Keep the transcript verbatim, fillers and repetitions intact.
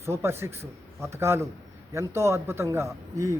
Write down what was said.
Super six పథకాలు ఎంతో అద్భుతంగా ఈ.